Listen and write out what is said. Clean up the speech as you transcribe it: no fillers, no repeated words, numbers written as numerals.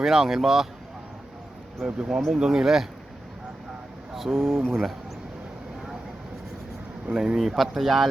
พี่น้องเห็นบ่ เริ่มจากหัวมุมตรงนี้เลย ซูมขึ้นละ นี่พัทยา